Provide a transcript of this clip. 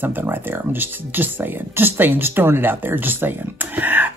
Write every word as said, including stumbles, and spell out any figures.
Something right there. I'm just, just saying, just saying, just throwing it out there, just saying.